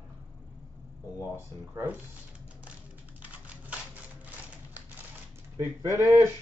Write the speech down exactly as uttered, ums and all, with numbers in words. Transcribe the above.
Lawson Crouse. Big finish.